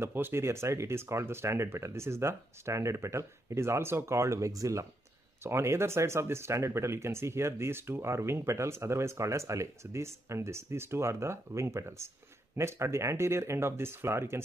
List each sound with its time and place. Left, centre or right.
0.0 s speech: right
5.4 s speech: right